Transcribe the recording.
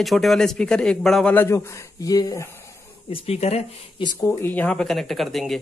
छोटे वाले स्पीकर, एक बड़ा वाला जो ये स्पीकर है इसको यहाँ पे कनेक्ट कर देंगे।